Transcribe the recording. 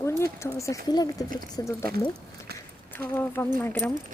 Ogólnie to za chwilę, gdy wrócę do domu, to Wam nagram.